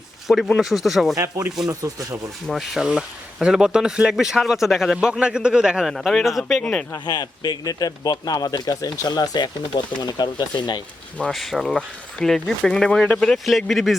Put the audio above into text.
পরিপূর্ণ সুস্থ সবল। হ্যাঁ, পরিপূর্ণ সুস্থ সবল। মাশাআল্লাহ। আসলে বর্তমানে ফ্লেকভি ষাঁড় বাচ্চা দেখা যায়, বকনা কিন্তু কেউ দেখা যায় না। তবে এটা হচ্ছে প্রেগনেন্ট। হ্যাঁ, প্রেগনেন্ট বকনা আমাদের কাছে ইনশাল্লাহ আছে, এখনো বর্তমানে কারোর কাছেই নাই। মাশাআল্লাহ, ফ্লেকভি প্রেগনেন্ট এবং এটা পেরে ফ্লেকভির বীজ।